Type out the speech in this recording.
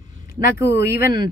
నాకు ఈవెన్.